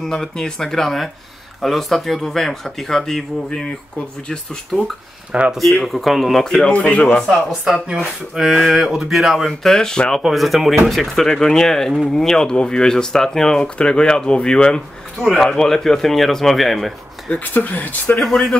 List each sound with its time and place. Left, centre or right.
0.0 s speech: centre
3.4 s a man's voice: centre
5.3 s speech: right
5.9 s speech: centre
6.7 s a man's voice: left
8.0 s speech: centre
9.5 s speech: centre
10.2 s speech: centre
15.1 s speech: centre
17.3 s speech: left
18.1 s speech: centre